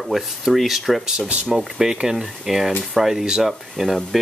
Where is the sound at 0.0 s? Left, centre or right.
Centre.